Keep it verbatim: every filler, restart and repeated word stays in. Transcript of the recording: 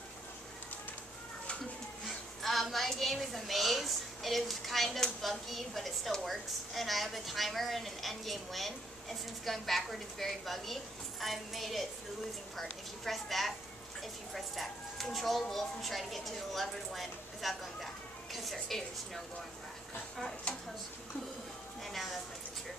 Uh, my game is a maze. It is kind of buggy, but it still works. And I have a timer and an endgame win. And since going backward is very buggy, I made it the losing part. If you press back, if you press back, control wolf and try to get to the lever to win without going back. Because there is no going back. Alright, it's a husky. And now that's my picture.